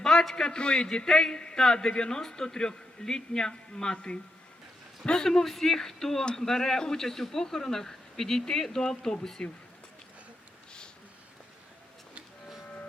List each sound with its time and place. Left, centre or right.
0.0 s a man's voice: centre
12.6 s vehicle: left